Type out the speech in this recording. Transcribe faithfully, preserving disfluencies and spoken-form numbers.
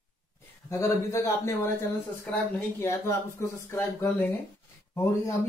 अगर अभी तक आपने हमारा चैनल सब्सक्राइब नहीं किया है तो आप उसको सब्सक्राइब कर लेंगे। और अब।